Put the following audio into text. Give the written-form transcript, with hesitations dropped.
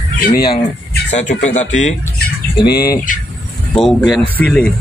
Ini yang saya cuplik tadi, ini bougainvillea.